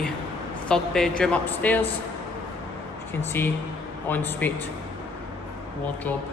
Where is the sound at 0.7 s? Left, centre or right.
Centre.